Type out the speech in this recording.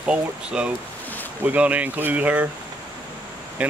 Sports, so we're going to include her in.